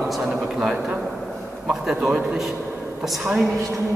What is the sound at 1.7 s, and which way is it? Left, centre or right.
A woman's voice, centre.